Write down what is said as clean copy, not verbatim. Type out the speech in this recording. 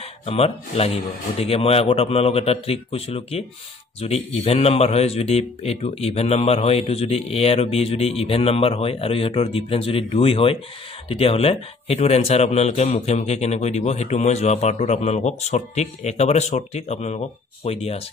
আমাৰ লাগিব। গতিকে মই আগত আপোনালোক এটা ট্ৰিক কৈছিলোঁ কি, যদি ইভেন নাম্বাৰ হয়, যদি এইটো ইভেন নাম্বাৰ হয়, এইটো যদি এ আৰু বি যদি ইভেন নাম্বাৰ হয় আৰু ইহঁতৰ ডিফাৰেঞ্চ যদি 2 হয়, তেতিয়াহ'লে সেইটোৰ এনচাৰ আপোনালোকে মুখে মুখে কেনেকৈ দিব, সেইটো মই যোৱা পাৰ্টটোত আপোনালোকক শ্বৰ্ট ট্ৰিক, একেবাৰে শ্বৰ্ট ট্ৰিক আপোনালোকক কৈ দিয়া আছিল।